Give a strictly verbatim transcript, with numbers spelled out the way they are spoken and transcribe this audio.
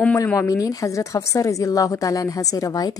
उम्मुल मोमिनीन हज़रत हफ्सा रज़ी अल्लाह तआला अन्हा से रवायत।